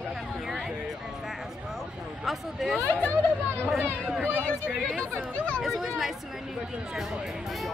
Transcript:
Come here and experience that as well. Also, this is experience, so it's always nice to learn new things every day.